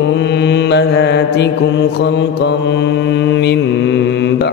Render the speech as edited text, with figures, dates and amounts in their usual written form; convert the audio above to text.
أمهاتكم خلقا من.